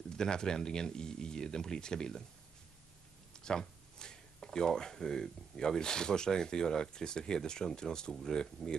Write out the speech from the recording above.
Den här förändringen i den politiska bilden? Sam? Ja, jag vill för det första inte göra Christer Hederström till någon stor.